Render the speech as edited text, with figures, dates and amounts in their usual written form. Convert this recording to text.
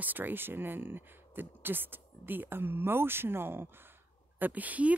Frustration and the emotional upheaval.